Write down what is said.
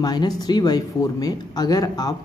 -3/4 में अगर आप